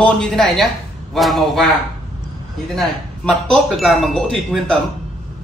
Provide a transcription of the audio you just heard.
Như thế này nhé, và màu vàng như thế này. Mặt tốt được làm bằng gỗ thịt nguyên tấm.